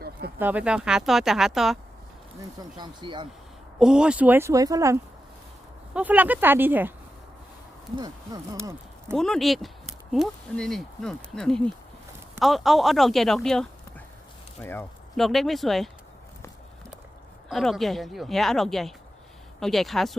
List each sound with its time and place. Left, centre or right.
0.3 s speech: centre
2.7 s speech: centre
3.8 s speech: centre
7.9 s speech: centre
9.1 s speech: centre
17.5 s speech: centre